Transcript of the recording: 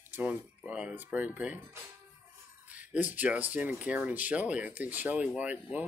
Someone's spraying paint. It's Justin and Cameron and Shelly. I think Shelly White. Well,